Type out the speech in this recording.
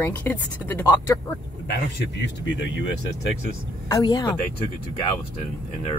Grandkids to the doctor. The battleship used to be there, USS Texas. Oh, yeah. But they took it to Galveston, and they're